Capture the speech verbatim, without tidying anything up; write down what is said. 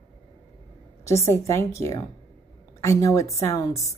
Just say thank you. I know it sounds